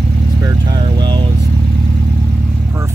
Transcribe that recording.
Spare tire well is perfect.